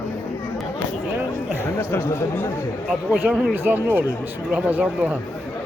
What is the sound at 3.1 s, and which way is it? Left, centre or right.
Speech, right.